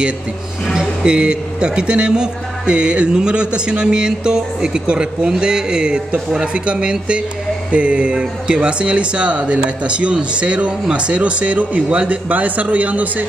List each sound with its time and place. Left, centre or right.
0.7 s a man's voice: centre